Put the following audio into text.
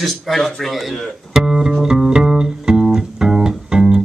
I just bring it in. Yeah.